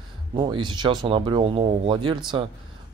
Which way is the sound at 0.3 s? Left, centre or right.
Centre.